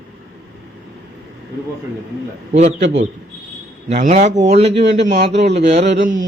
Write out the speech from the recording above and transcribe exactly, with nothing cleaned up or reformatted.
ഒരു പോസ്റ്റ് എടുത്തിട്ടുണ്ടല്ലേ? ഒരൊറ്റ പോസ്റ്റ്. ഞങ്ങൾ ആ കോളനിക്ക് വേണ്ടി മാത്രമേ ഉള്ളൂ, വേറെ ഒരു.